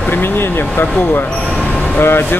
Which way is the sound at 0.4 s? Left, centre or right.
Left.